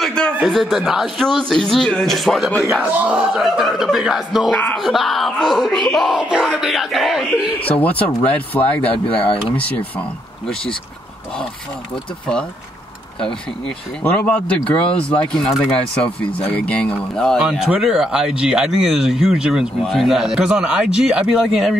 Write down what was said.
Is it the nostrils? Is it? Oh, the big ass nose right there. The big ass nose. Ah, fool. Oh, fool, the big ass nose. So what's a red flag that would be like, all right, let me see your phone? But she's, oh fuck, what the fuck? Covering your shit. What about the girls liking other guys' selfies, like a gang of them? Oh, on Twitter or IG? I think there's a huge difference between that. Because on IG, I be liking every